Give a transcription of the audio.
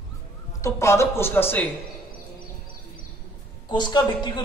तो पादप कोशिका से कोशिका भित्ति को।